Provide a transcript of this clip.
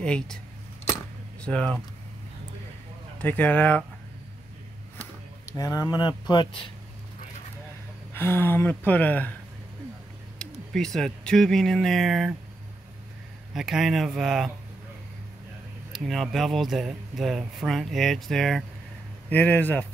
8. So take that out, and I'm gonna put a piece of tubing in there. I kind of beveled the front edge there. It is a